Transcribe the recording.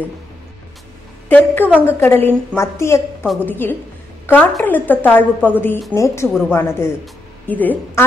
தெற்கு வங்கக்கடலின் மத்திய பகுதியில் காற்றழுத்த தாழ்வு பகுதி நேற்று உருவானது. இது